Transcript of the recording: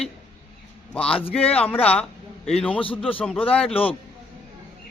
আজকে আমরা এই নমশূদ্র সম্প্রদায়ের লোক।